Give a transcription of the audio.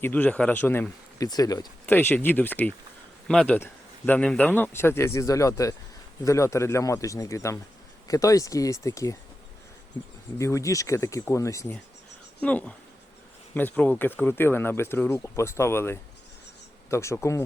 І дуже хорошо ним підсилять. Це ще дідовський метод давним-давно. Зараз є ізолятори для маточників, там китайські є такі бігудішки такі конусні. Ну, ми з проволоки скрутили, на бистру руку поставили. Так що кому